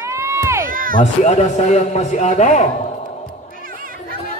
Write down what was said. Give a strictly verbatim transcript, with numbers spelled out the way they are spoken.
Masih ada sayang, masih ada.